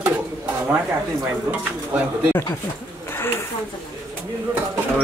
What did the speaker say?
उहाँको आफ्नै वाइनको।